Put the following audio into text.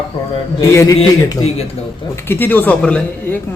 Product D आणि T घेतलं. T घेतलं होतं. ओके, किती दिवस वापरलंय? एक.